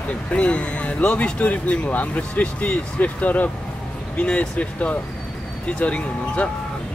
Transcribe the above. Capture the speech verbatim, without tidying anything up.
Film. अनि love story film हो। हाम्रो सृष्टि श्रेष्ठ र विनय श्रेष्ठ फिचरिङ हुनुहुन्छ।